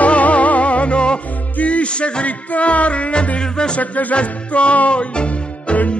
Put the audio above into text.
Quise gritarle mil veces que ya estoy en